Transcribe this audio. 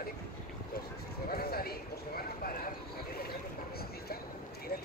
Entonces, si se van a salir o se van a parar, sabiendo que algo está en la pista, tienen.